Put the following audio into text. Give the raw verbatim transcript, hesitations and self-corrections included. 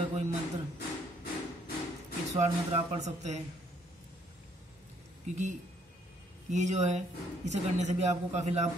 कोई मंत्र, एक सौ आठ मंत्र आप पढ़ सकते हैं, क्योंकि ये जो है इसे करने से भी आपको काफ़ी लाभ।